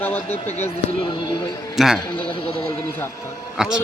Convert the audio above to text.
Package দিছিল রফিকুল ভাই। হ্যাঁ। ওনাদের কাছে গতকালকে নিচে 8টা। আচ্ছা।